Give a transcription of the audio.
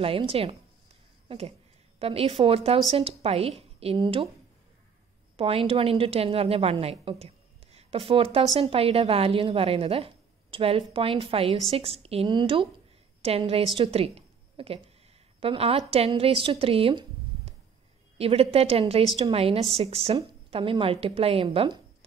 ചെയ്യണം. ഓക്കെ, അപ്പം ഈ 4000 pi into 0.1 into 10 എന്ന് പറഞ്ഞാൽ 1 ആയി. ഓക്കെ, അപ്പോൾ 4000 പൈയുടെ വാല്യൂ എന്ന് പറയുന്നത് 12.56 into 10 raise to 3. Okay, അപ്പം ആ 10 റേസ് ടു 3-യും ഇവിടുത്തെ 10 റേസ് ടു -6-ഉം തമ്മിൽ മൾട്ടിപ്ലൈ ചെയ്യുമ്പം.